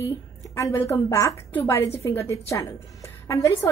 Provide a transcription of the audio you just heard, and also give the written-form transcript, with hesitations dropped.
And welcome back to Biology Fingertips channel. I'm very sorry.